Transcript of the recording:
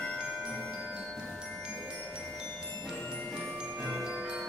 (no speech)